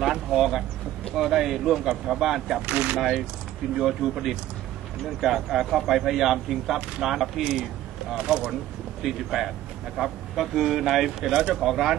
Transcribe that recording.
ร้านทองอ่ะก็ได้ร่วมกับชาวบ้านจับกุมนายพินโยชูประดิษฐ์ เนื่องจากเข้าไปพยายามชิงทรัพย์ร้านที่พหล 48 นะครับ ก็คือนายเสร็จแล้วเจ้าของร้าน